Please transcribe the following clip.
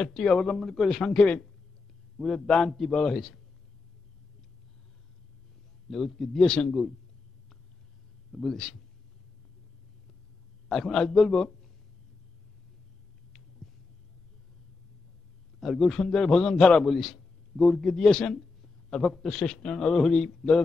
অবলম্বন করে সংক্ষেপে গৌরের দানটি বলা হয়েছে। জগৎকে দিয়েছেন গৌর বলেছি। এখন আজ বলবো আর গৌর সুন্দরের ভজন ধারা বলেছি। গৌরকে দিয়েছেন আর ভক্ত শ্রেষ্ঠ নরহরি।